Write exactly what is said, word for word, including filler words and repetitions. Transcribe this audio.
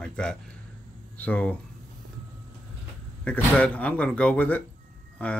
Like that. So, like I said, I'm gonna go with it.